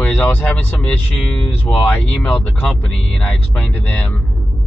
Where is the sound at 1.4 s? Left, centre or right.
Left.